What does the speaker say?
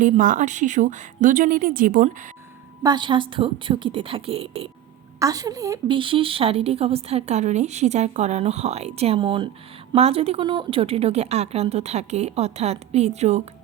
মা আর শিশু দুজনেরই জীবন বা স্বাস্থ্য ঝুঁকিতে থাকে। আসলে বিশেষ শারীরিক অবস্থার কারণে সিজার করানো হয়, যেমন মা যদি কোনো জটিল রোগে আক্রান্ত থাকে, অর্থাৎ হৃদরোগ,